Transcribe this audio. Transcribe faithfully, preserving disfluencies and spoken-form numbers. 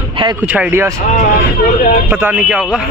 है कुछ आइडियाज, पता नहीं क्या होगा।